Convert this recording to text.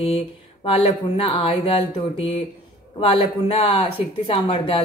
వాళ్ళకున్న ఆయుధాలతోటి, వాళ్ళకున్న శక్తి సామర్థ్యాలు.